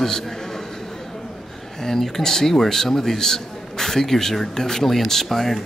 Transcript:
And you can see where some of these figures are definitely inspired.